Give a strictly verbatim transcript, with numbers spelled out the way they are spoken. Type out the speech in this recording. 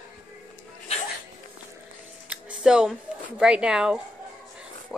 So right now.